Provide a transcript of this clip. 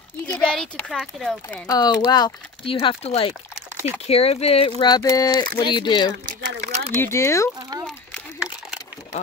You're ready to crack it open. Oh, wow. Do you have to, like, take care of it, rub it? What do you do? Ma'am. You gotta rub it. You do? Uh-huh. Yeah.